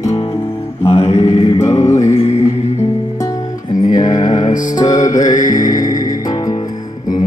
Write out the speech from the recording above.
I believe in yesterday.